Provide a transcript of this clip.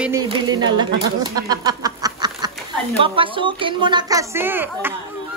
Binibili na lang. Ano? Papasukin mo na kasi.